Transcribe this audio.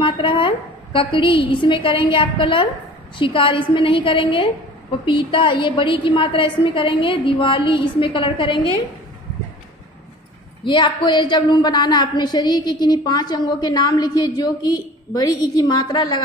मात्रा है। ककड़ी इसमें करेंगे आप कलर, शिकार इसमें नहीं करेंगे। पपीता ये बड़ी की मात्रा इसमें करेंगे। दिवाली इसमें कलर करेंगे। ये आपको SW में बनाना है। अपने शरीर के किन्हीं 5 अंगों के नाम लिखिए जो कि बड़ी ई की मात्रा लगा।